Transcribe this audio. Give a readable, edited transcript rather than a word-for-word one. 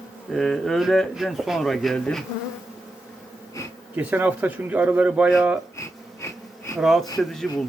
Öğleden sonra geldim. Geçen hafta çünkü arıları bayağı rahatsız edici buldum.